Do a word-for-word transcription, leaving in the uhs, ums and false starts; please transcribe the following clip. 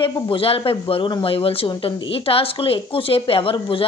భుజాలపై బరువును మోయవలసి ఉంటుంది. ఈ టాస్క్లో ఎక్కువసేపు ఎవరు భుజాలు.